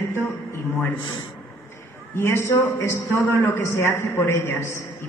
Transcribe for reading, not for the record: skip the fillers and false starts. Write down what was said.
Y muerte. Y eso es todo lo que se hace por ellas.